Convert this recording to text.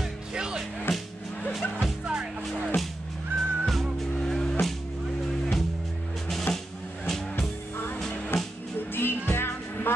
Kill it! I'm sorry, I'm sorry. Deep down in my